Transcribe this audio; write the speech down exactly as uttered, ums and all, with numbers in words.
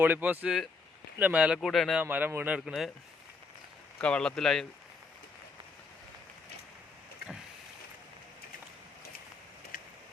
പോളിപ്പോസ്റ്റിന്റെ മേലെ കൂടെയാണ് ആ മരം വീണ് കിടക്കണത്. ഒക്കെ വെള്ളത്തിലായി.